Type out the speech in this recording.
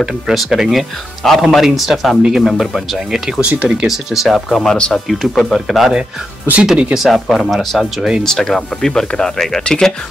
Button press करेंगे, आप हमारी इंस्टा फैमिली के मेंबर बन जाएंगे। ठीक उसी तरीके से जैसे आपका हमारा साथ यूट्यूब पर बरकरार है, उसी तरीके से आपका और हमारा साथ जो है इंस्टाग्राम पर भी बरकरार रहेगा, ठीक है।